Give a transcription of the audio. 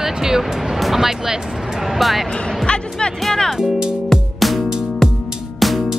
The two on my list, but I just met Tana.